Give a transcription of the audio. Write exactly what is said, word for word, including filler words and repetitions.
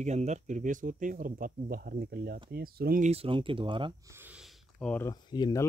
के अंदर प्रवेश होते हैं और बाहर निकल जाते हैं सुरंग ही सुरंग के द्वारा। और ये नल।